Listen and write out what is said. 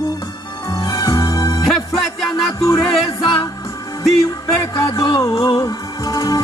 Reflete a natureza de um pecador.